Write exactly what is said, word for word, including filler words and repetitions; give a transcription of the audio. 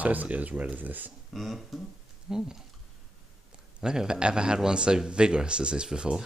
Supposed to go as red as this. Mm-hmm. Mm. I don't think I've ever had one so vigorous as this before.